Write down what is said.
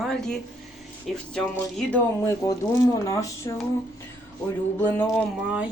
Каналі. І в цьому відео ми годуємо нашого улюбленого.